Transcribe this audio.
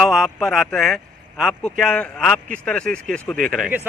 आप पर आता है, आपको क्या, आप किस तरह से इस केस को देख रहे हैं?